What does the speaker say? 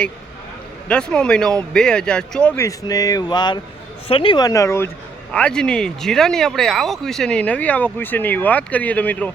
10મો મહિનો 2024ને વાર શનિવારના રોજ આજની જીરાની આપણે આવક વિશેની, નવી આવક વિશેની વાત કરીએ તો મિત્રો.